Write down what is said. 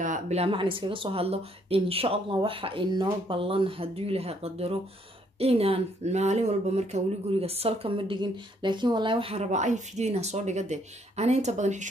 Bilaa macna iskaga soo hadlo. Insha Allah waxa inoo ballan, hadduu Ilahay qadaro, inaan maalin walba markaa weli guriga salka ma dhigin, laakiin wallahi waxaan rabaa ay video inaan soo dhiga. De ana inta badan.